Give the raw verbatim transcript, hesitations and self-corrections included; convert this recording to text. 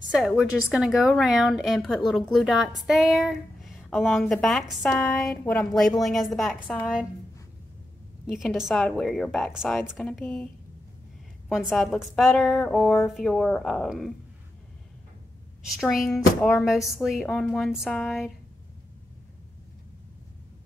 So we're just gonna go around and put little glue dots there along the back side, what I'm labeling as the back side. You can decide where your back side's gonna be. One side looks better, or if your um, strings are mostly on one side.